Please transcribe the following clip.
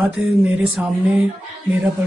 मेरे सामने मेरा।